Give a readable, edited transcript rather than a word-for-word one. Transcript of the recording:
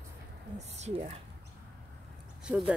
Is here. So that.